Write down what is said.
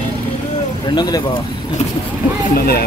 200 బావా. 250.